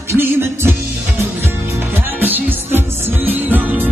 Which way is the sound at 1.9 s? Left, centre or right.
Right.